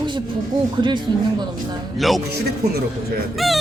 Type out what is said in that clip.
혹시 보고 그릴 수 있는 건 없나요? 휴대폰으로 보셔야 돼요.